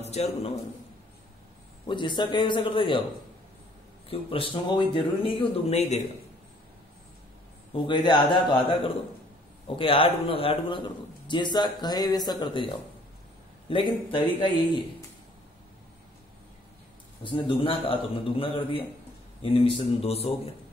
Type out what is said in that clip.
4 गुना मान लो। वो जैसा कहे वैसा करते जाओ, क्योंकि प्रश्न को जरूरी नहीं कि वो दुगना ही देगा। वो कह दे आधा तो आधा कर दो, ओके 8 गुना तो 8 गुना कर दो, जैसा कहे वैसा करते जाओ, लेकिन तरीका यही है। उसने दुगना कहा तो हमने दुगना कर दिया, यानी मिश्रण 200 हो गया।